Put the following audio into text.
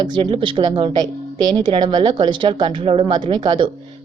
ఆక్సిడెంట్లు పుష్కలంగా ఉంటాయి. తేనె తినడం వల్ల కొలెస్ట్రాల్ కంట్రోల్ అవడం మాత్రమే కాదు,